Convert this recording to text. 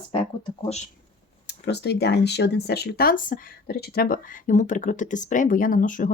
Спеку також просто ідеальний. Ще один Serge Lutens. До речі, треба йому прикрутити спрей, бо я наношу його.